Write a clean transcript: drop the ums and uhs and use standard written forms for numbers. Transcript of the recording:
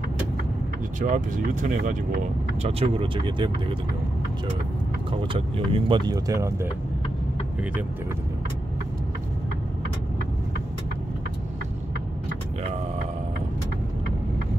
저 앞에서 유턴해 가지고 좌측으로 저게 되면 되거든요. 저 카고차 요 wing body 요 대난데 여기 되면 되거든요. 야.